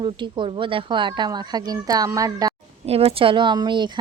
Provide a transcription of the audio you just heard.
রুটি করব। দেখো আটা মাখা কিন্তু আমার। এবার চলো আমি এখানে।